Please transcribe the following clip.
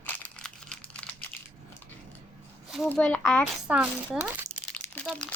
Bu böyle ayak sandığı. Bu da